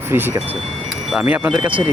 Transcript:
Free শিখাচ্ছে। তো আমি আপনাদের কাছে।